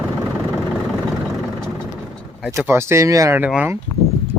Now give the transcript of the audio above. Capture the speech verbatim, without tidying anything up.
అయితే ఫస్ట్ ఏం చేయాలంటే మనం.